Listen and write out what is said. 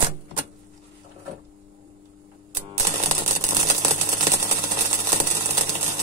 (no speech)